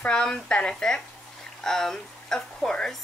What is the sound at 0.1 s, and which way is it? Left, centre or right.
Speech, centre.